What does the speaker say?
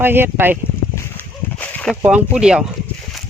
อยเฮ็ดไป เจ้าของผู้เดียว